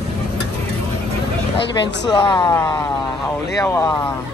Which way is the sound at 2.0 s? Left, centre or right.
Centre.